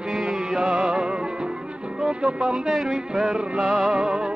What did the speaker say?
Com teu pandeiro infernal.